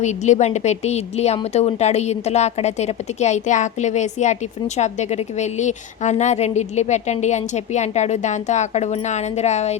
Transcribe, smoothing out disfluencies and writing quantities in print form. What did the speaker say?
ఇడ్లీ బండి పెట్టి ఇడ్లీ అమ్ముతూ ఉంటాడు. ఇంతలో అక్కడ తిరుపతికి అయితే ఆకలి వేసి ఆ టిఫిన్ షాప్ దగ్గరికి వెళ్ళి అన్న 2 ఇడ్లీ పెట్టండి అని చెప్పి అంటాడు. దాంతో అక్కడ ఉన్న ఆనందరావు.